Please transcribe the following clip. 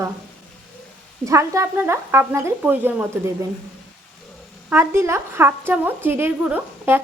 ঝালটা আপনারা আপনাদের প্রয়োজন মতো দেবেন। আর দিলাম হাফ চামচ জিরের গুঁড়ো, 1